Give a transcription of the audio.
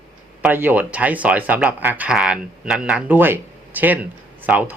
ประโยชน์ใช้สอยสำหรับอาคารนั้นๆด้วย เช่น เสาธ